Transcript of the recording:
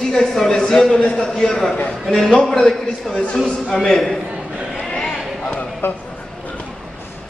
Siga estableciendo en esta tierra. En el nombre de Cristo Jesús. Amén.